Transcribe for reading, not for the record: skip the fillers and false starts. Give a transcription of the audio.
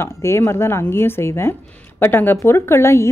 இதே மாதிரி தான் நான் அங்கேயும் செய்வேன். பட் அங்கே பொருட்கள்லாம்.